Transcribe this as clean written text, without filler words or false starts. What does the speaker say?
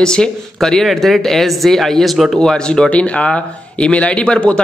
છે. career@sjis.org.in આ email ID પર પોતાના.